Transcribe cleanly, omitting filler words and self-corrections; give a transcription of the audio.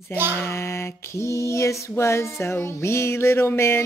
Zacchaeus was a wee little man.